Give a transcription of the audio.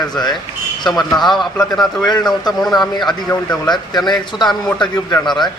आहे, समजलं. हा आपला त्यांना आता वेळ नव्हता म्हणून आम्ही आधी घेऊन ठेवला आहे. त्यांना एक सुद्धा आम्ही मोठं गिफ्ट देणार आहे.